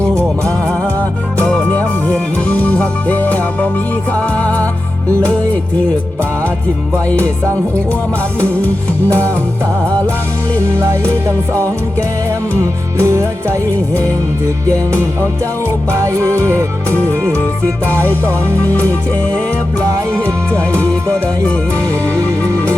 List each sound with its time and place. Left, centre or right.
0.0 s music: right
2.1 s music: centre
8.4 s music: left
9.1 s music: right
13.0 s music: right
15.9 s music: right
16.9 s music: left
17.9 s music: right
18.7 s music: left